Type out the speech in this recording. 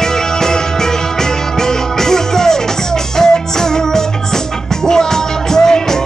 Interrupts what I'm told.